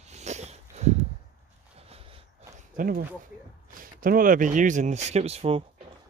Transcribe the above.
Don't know what they'll be using the skips for.